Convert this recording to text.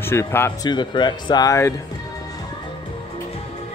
Make sure you pop to the correct side.